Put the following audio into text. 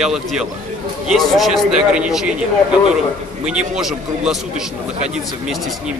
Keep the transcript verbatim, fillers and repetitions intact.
Дела. Есть существенные ограничения, которым мы не можем круглосуточно находиться вместе с ними.